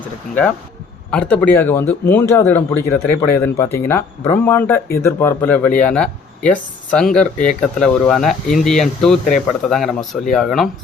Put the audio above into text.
இருக்குங்க. அடுத்தபடியாக வந்து மூன்றாவது இடம் பிடிக்கிற திரைப்படம் எதுன்னு பார்த்தீங்கன்னா பிரம்மாண்ட எதிர்பார்ப்பில் வெளியான எஸ் சங்கர் இயக்கத்தில் உருவான இந்தியன் 2 திரைப்படத்தை தாங்க நம்ம சொல்லி ஆகணும்.